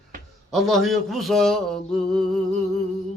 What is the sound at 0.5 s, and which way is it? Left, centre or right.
Mantra, centre.